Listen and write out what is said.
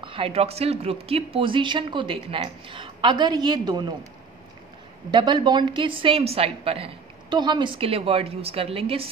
Hydroxyl group की position को देखना है। अगर ये दोनों डबल बॉन्ड के सेम साइड पर हैं तो हम इसके लिए वर्ड यूज कर लेंगे।